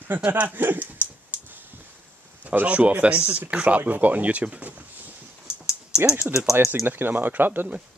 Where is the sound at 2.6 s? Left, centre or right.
Right.